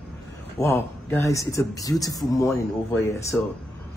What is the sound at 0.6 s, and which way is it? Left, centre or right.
Speech, centre.